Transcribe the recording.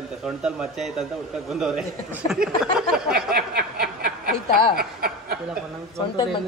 ಸೊಂಟಲ್ ಮಚ್ಚೆ ಆಯ್ತಂತ ಹುಡ್ಕಕ್ ಬಂದವ್ರೆ. ಆಯ್ತಾ? ಸೊಂಟಲ್.